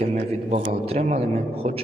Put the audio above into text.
Ми від Бога отримали, ми хочемо.